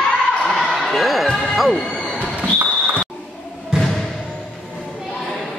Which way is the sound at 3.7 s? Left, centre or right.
Centre.